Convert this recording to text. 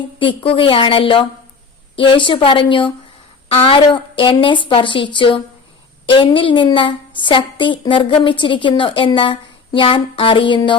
തിക്കുകയാണല്ലോ. യേശു പറഞ്ഞു, ആരോ എന്നെ സ്പർശിച്ചു, എന്നിൽ നിന്ന് ശക്തി നിർഗമിച്ചിരിക്കുന്നു എന്ന് ഞാൻ അറിയുന്നു.